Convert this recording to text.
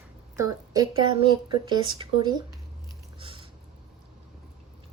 তো এটা আমি একটু টেস্ট করি।